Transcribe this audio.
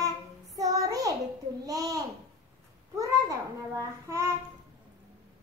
சோறு எடுத்துள்ளேன். புரத உணவாக.